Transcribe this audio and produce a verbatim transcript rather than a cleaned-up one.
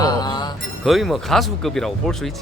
거의 뭐 가수급이라고 볼 수 있지.